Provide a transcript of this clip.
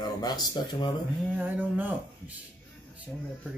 On that spectrum of it? I don't know. He's saying that pretty.